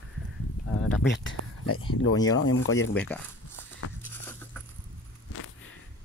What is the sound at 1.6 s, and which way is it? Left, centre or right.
Speech, left.